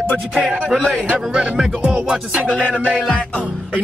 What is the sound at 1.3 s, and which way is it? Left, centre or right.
Music, centre.